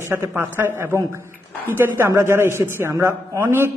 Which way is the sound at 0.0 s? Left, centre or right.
Right.